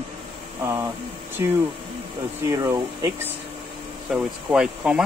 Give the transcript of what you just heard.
20X, so it's quite common.